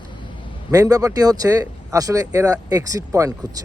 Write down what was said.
Main ব্যাপারটি হচ্ছে আসলে এরা এক্সিট পয়েন্ট খুঁজছে।